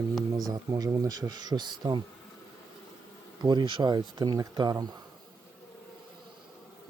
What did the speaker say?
Їм назад. Може, вони ще щось там порішають з тим нектаром.